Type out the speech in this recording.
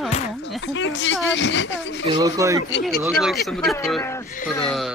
It looked like somebody put a.